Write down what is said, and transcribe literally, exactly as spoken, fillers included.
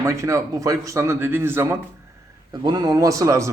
Makine bu Faik Usta'nın dediğiniz zaman bunun olması lazım.